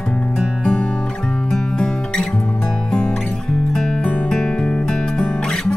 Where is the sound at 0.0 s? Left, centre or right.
Centre.